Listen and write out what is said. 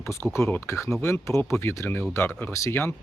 Випуску коротких новин про повітряний удар росіян.